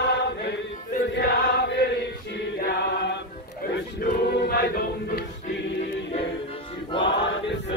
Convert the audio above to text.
Să dea fericirea, căci numai Domnul știe și poate să.